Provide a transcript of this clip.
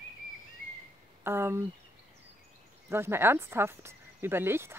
sag ich mal, ernsthaft überlegt